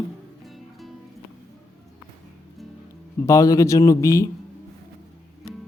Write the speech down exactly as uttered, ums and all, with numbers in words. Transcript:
বারো দাগের জন্য বি।